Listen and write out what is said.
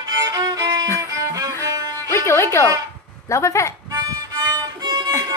Wiggle wiggle，扭屁屁。